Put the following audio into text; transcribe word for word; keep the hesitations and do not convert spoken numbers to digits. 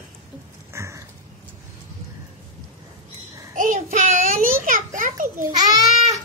फैनी कपड़ा पे गई।